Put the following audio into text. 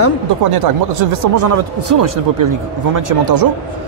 Dokładnie tak. Znaczy, wiesz co, można nawet usunąć ten popielnik w momencie montażu.